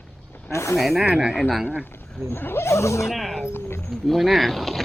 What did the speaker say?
อันไหนหน้าน่ะไอ้หลังอ่ะ มึงไม่น่า มวยหน้า